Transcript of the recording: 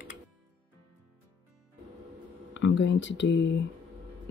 I'm going to do